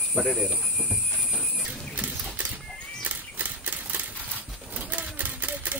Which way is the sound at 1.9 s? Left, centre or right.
Right.